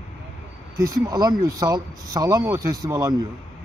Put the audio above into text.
Teslim alamıyor, sağlam o teslim alamıyor.